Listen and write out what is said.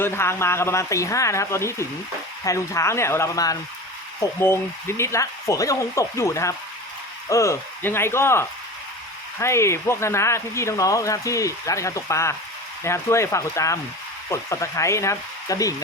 ดินทางมากันประมาณตี 5นะครับ ตอนนี้ถึงแพลุงช้างเนี่ยเวลาประมาณ6 โมงนิดๆแล้วฝนก็ยังคงตกอยู่นะครับ เออ ยังไงก็ ให้พวกนะพี่ๆน้องๆนะครับ ที่รักในการตกปลานะครับ ช่วยฝากกดตามกด subscribe นะครับกระดิ่ง